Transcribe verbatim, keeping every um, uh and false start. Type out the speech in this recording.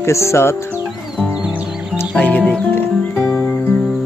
के साथ। आइए देखते हैं।